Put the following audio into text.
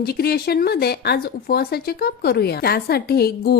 Creation मध्ये आज उपवासाचे काप करूया. त्यासाठी गूळ.